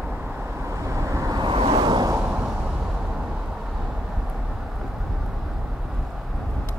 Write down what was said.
(no speech)